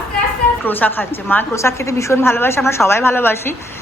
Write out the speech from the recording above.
ক্রোসা খাচ্ছে মা, ক্রোসা খেতে ভীষণ ভালোবাসে, আমরা সবাই ভালোবাসি।